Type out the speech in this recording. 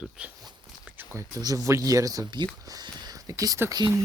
Тут. Почекайте, вже в вольєр забіг. Якийсь такий.